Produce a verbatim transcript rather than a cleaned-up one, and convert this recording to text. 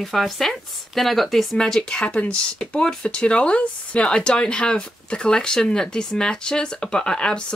Five cents. Then I got this Magic Happens chipboard for two dollars. Now I don't have the collection that this matches, but I absolutely